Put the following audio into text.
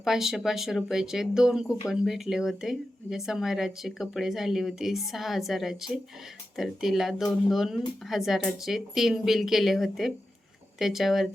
500-500 रुपयाचे दोन कुपन भेटले होते. म्हणजे समायराचे कपडे झाले होते 6,000चे, तर तिला 2-2 हजाराचे तीन बिल केले होते. त्याच्यावर.